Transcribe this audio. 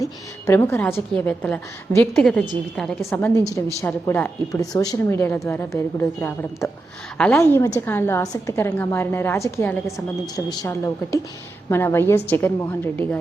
ప్రముఖ రాజకీయవేత్తల వ్యక్తిగత జీవితాలకి సంబంధించిన విషయాలు కూడా ఇప్పుడు సోషల్ మీడియాల ద్వారా వెలుగులోకి రావడంతో అలా ఈ మధ్య కాలంలో ఆసక్తికరంగా మారిన రాజకీయాలకు సంబంధించిన విషయాల్లో ఒకటి మన వైఎస్ జగన్మోహన్ రెడ్డి గారి.